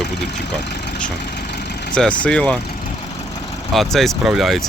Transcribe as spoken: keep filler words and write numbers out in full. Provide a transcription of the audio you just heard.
Будуть тікати. Так що це сила, а цей справляється.